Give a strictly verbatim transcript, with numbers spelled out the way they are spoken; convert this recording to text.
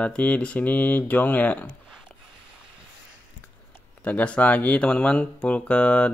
Berarti di sini jong ya. Kita gas lagi teman-teman, full ke.